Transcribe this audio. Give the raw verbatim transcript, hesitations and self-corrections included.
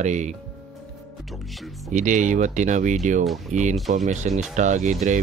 ಇದೇ ಇವತ್ತಿನ ವಿಡಿಯೋ. ಈ ಇನ್ಫಾರ್ಮೇಷನ್ ಇಷ್ಟ ಆಗಿದ್ರೆ.